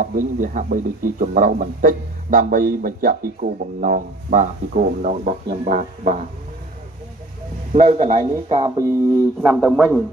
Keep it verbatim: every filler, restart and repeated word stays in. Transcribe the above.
វិញវាហាក់បីដូចជាចម្រុះបន្តិច ដើម្បីបញ្ជាក់ពីគោលបំណង បាទ ពីគោលបំណងរបស់ខ្ញុំបាទ។ បាទ នៅកន្លែងនេះកាលពីឆ្នាំទៅមិញ។